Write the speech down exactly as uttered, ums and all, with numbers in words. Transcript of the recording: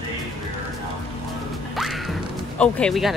Okay, we gotta